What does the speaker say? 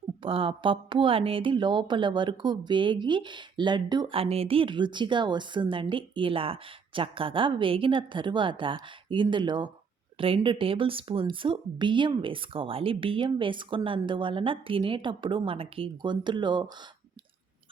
పప్పు అనేది లోపల వరకు వేగి లడ్డు అనేది రుచిగా వస్తుందండి. ఇలా చక్కగా వేగిన తరువాత ఇందులో 2 టేబుల్ స్పూన్స్ బియ్యం వేసుకోవాలి. బియ్యం వేసుకున్నందువలన తినేటప్పుడు మనకి గొంతులో